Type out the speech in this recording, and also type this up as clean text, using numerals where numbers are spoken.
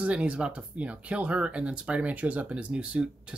And he's about to, kill her, and then Spider-Man shows up in his new suit to